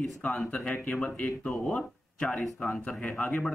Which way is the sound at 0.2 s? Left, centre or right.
Left.